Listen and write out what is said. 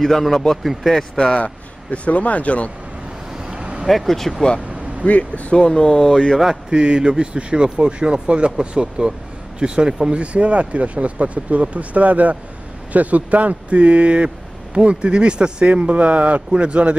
Gli danno una botta in testa e se lo mangiano. Eccoci qua. Qui sono i ratti, li ho visti uscivano fuori da qua sotto. Ci sono i famosissimi ratti, lasciano la spazzatura per strada. Cioè, su tanti punti di vista sembra alcune zone.